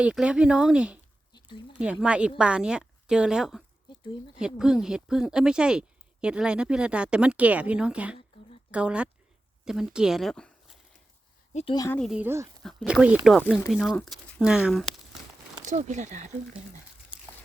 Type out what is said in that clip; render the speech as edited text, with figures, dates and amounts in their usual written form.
อีกแล้วพี่น้องนี่ เนี่ยมาอีกป่าเนี้ยเจอแล้ว เห็ดพึ่งเห็ดพึ่งเอ้ยไม่ใช่ เห็ดอะไรนะพี่ระดา แต่มันแก่พี่น้องจ๋าเกาลัด แต่มันแก่แล้ว นี่ตุ้ยหาดีๆเด้อ นี่ก็อีกดอกหนึ่งพี่น้อง งาม โซ่พิรดาด้วยเป็นไง